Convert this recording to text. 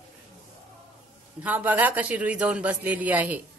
हा बघा कशी रुई जाऊन बसलेली आहे.